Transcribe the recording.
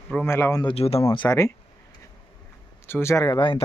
Room ఎలా ఉందో చూద్దాం ఒకసారి. చూశారు కదా, ఇంత.